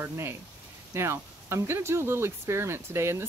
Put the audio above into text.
Chardonnay. Now, I'm going to do a little experiment today, and this